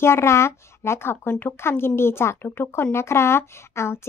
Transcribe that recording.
ที่รัก และขอบคุณทุกคำยินดีจากทุกๆคนนะครับเอาจ